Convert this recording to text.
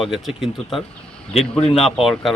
গেছে, কিন্তু তার ডেড বডি না পাওয়ার কারণে।